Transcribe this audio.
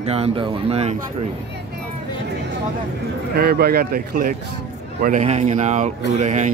Gondo and Main Street. Everybody got their cliques, where they hanging out, who they hanging.